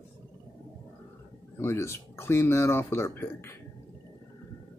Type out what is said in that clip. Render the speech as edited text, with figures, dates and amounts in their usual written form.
And we just clean that off with our pick.